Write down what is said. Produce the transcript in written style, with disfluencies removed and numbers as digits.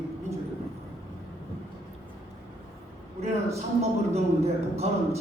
민족입니다. 우리는 3만 불이 넘는데 북한은